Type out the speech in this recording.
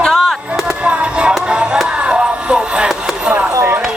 ยอด ความสุขแห่งอิสระเสรี